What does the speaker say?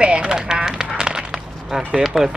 ฝงเหรอคะ อ่ะเจ๊เปิด